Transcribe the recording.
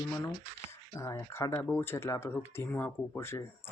અહીંયા ખાડા બહુ છે એટલે આપણે થોડુંક ધીમું હાંકવું પડશે.